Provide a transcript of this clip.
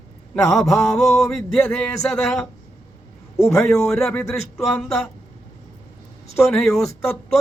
നാഭാവോ വിദ്യതേ സദാ ഉഭയോരപി ദൃഷ്ട്വാന്ത സ്ത്വനയോസ്തത്വ.